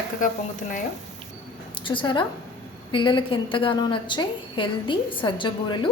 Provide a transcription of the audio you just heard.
చక్కగా పొంగుతున్నాయో చూసారా? పిల్లలకి ఎంతగానో నచ్చే హెల్దీ సజ్జ బూరెలు.